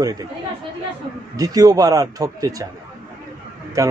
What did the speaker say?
করে দেখবেন, দ্বিতীয়বার আর ঠকতে চায় না। কারণ।